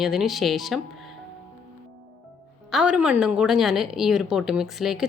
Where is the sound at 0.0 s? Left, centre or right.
Centre.